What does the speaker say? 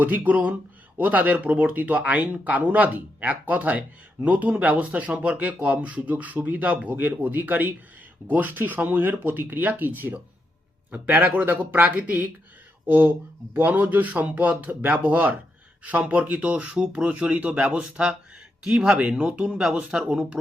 অধিগ্রহণ ও তাদের প্রবর্তিত আইন কানুনাদি। এক কথায় নতুন ব্যবস্থা সম্পর্কে কম সুযোগ সুবিধা ভোগের অধিকারী গোষ্ঠীসমূহের প্রতিক্রিয়া কী ছিল? প্যারা করে দেখো, প্রাকৃতিক ও বনজ সম্পদ ব্যবহার সম্পর্কিত সুপ্রচলিত ব্যবস্থা কিভাবে নতুন ব্যবস্থার।